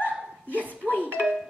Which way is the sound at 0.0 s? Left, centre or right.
Left.